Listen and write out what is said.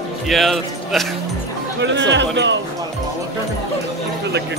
Yeah, that's so funny. Like.